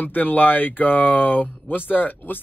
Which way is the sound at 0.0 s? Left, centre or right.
Left.